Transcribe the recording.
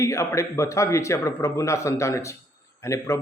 આપણે બતાવીએ છીએ આપણે પ્રભુના સંતાનો છીએ અને પ્રભુ.